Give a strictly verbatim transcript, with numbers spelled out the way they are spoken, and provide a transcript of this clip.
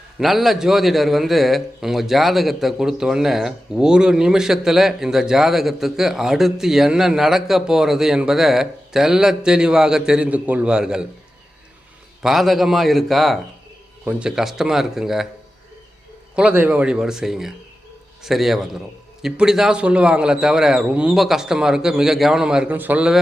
நல்ல ஜோதிடர் வந்து உங்கள் ஜாதகத்தை கொடுத்தோன்னே ஒரு நிமிஷத்தில் இந்த ஜாதகத்துக்கு அடுத்து என்ன நடக்க போகிறது என்பதை தெள்ள தெளிவாக தெரிந்து கொள்வார்கள். பாதகமாக இருக்கா, கொஞ்சம் கஷ்டமாக இருக்குங்க, குலதெய்வ வழிபாடு செய்யுங்க, சரியாக வந்துடும். இப்படி தான் சொல்லுவாங்களே தவிர ரொம்ப கஷ்டமாக இருக்குது, மிக கவனமாக இருக்குன்னு சொல்லவே.